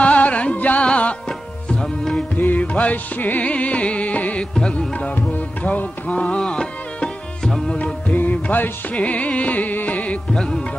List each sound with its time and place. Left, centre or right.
0.0 s music: left
2.3 s music: left
3.4 s music: left
6.2 s music: centre
8.1 s music: left
10.3 s music: centre